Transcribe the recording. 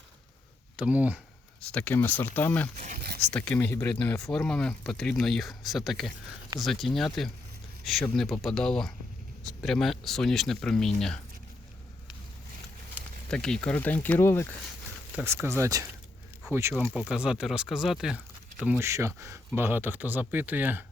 Тому з такими сортами, з такими гібридними формами потрібно їх все-таки затіняти, щоб не попадало пряме сонячне проміння. Такий коротенький ролик, так сказати, хочу вам показати, розказати, тому що багато хто запитує.